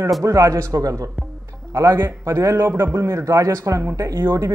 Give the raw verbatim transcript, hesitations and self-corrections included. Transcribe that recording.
డబ్బులు డ్రా చేసుకోగలరు. అలాగే పదివేల లోపు డబ్బులు మీరు డ్రా చేసుకోవాలనుకుంటే ఈ ఓటీపీ.